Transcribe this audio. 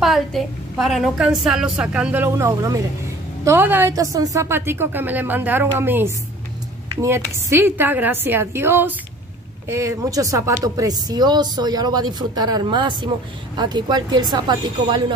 Parte para no cansarlo sacándolo uno a uno. Miren, todos estos son zapaticos que me le mandaron a mis nietecitas, gracias a Dios. Muchos zapatos preciosos, ya lo va a disfrutar al máximo. Aquí cualquier zapatico vale una.